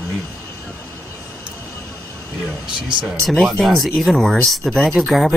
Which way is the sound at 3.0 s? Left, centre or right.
Centre.